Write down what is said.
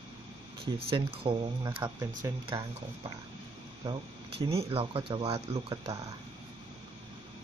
ขีดเส้นโค้งนะครับ เป็นเส้นกลางของปาก แล้วทีนี้เราก็จะวาดลูกตา